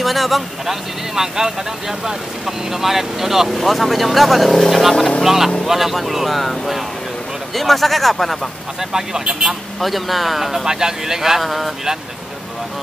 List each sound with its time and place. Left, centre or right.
0.0 s speech: centre
0.7 s speech: centre
3.5 s speech: centre
5.2 s speech: centre
8.9 s speech: centre
9.8 s speech: centre
10.7 s speech: centre
11.4 s speech: centre